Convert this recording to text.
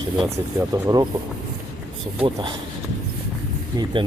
2025 року. Субота. Мій день.